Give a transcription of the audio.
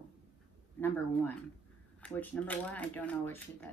Number 1, which number 1, I don't know what shade that